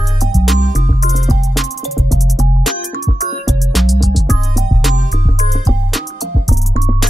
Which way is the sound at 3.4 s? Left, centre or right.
Centre.